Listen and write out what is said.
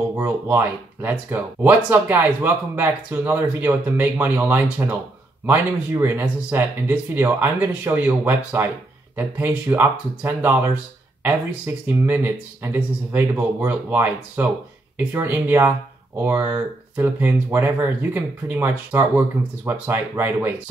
Worldwide. Let's go. What's up guys, welcome back to another video at the Make Money Online channel. My name is Youri, and as I said, in this video I'm going to show you a website that pays you up to $10 every 60 minutes, and this is available worldwide. So if you're in India or Philippines, whatever, you can pretty much start working with this website right away.